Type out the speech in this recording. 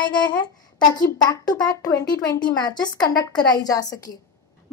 गए हैं ताकि back to back 2020 matches conduct कराई जा सके।